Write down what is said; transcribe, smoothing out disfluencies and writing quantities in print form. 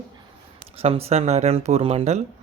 Samsthan Narayanpur mandal.